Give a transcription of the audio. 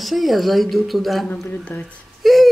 Я зайду туда. Наблюдать.